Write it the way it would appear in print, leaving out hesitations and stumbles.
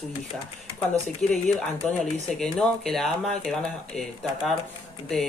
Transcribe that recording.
Hija. Cuando se quiere ir, Antonio le dice que no, que la ama, que van a tratar de